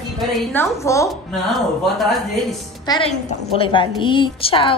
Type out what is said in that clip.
Peraí. Não vou. Não, eu vou atrás deles. Peraí, então. Vou levar ali. Tchau.